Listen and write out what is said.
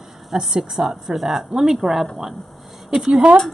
a 6-aught for that. Let me grab one. If you have